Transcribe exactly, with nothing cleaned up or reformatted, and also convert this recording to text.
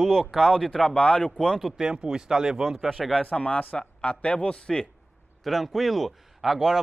Local de trabalho, quanto tempo está levando para chegar essa massa até você. Tranquilo? Agora